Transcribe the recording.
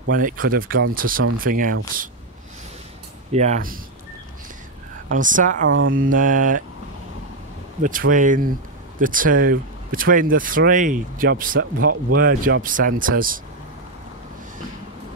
When it could have gone to something else. Yeah. I'm sat on between the three jobs, what were job centres.